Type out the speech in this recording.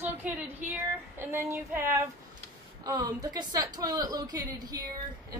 Located here, and then you have the cassette toilet located here, and